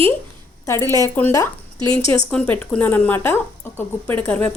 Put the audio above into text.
తడి లేకుండా క్లీన్ చేసుకొని పెట్టుకున్నాను అనమాట. ఒక గుప్పెడు కరివేపాకు.